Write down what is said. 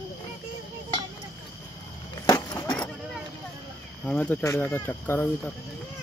हमें तो चढ़ जाता चक्कर अभी तक।